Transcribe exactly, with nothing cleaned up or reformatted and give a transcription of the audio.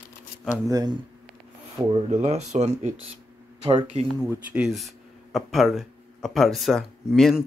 And then for the last one, it's parking, which is apar aparcamiento.